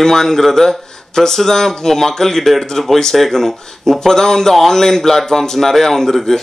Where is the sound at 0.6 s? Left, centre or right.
Centre.